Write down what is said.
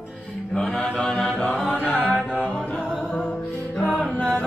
Donna, donna, donna, donna, donna.